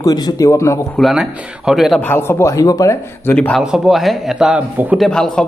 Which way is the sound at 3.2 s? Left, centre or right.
Left.